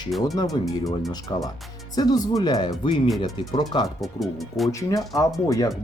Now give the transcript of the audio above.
Ще одна вимірювальна шкала. Це дозволяє виміряти прокат по кругу кочення або, як